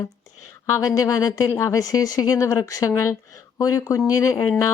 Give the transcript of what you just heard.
അവന്റെ വനത്തിൽ അവശേഷിക്കുന്ന വൃക്ഷങ്ങൾ ഒരു കുഞ്ഞിന്.